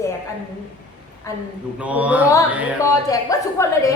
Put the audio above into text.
จกอัน ลูกน้อง ลูกน้อง แม่น บ่แจกเบิดทุกคนเลยเด้